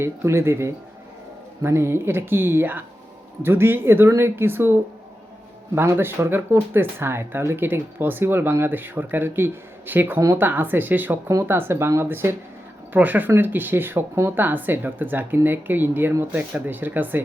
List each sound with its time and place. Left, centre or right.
0.0 s speech: right